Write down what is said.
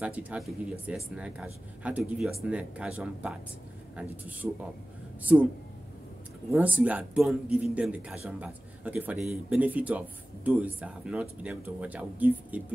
Search it, how to give your snail calcium, how to give your snail calcium bath, and it will show up. So once we are done giving them the calcium bath, okay, for the benefit of those that have not been able to watch, I will give a